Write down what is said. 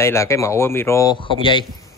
Đây là cái mẫu micro không dây.